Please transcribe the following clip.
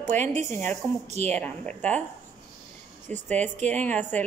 Pueden diseñar como quieran, ¿verdad? Si ustedes quieren hacer